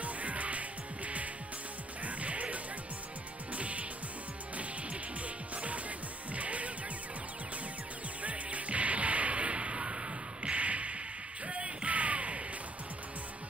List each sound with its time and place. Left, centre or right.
0.0 s music: right
5.2 s music: right
8.2 s music: right